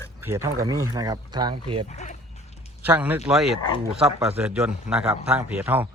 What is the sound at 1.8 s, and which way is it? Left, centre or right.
Dog, left.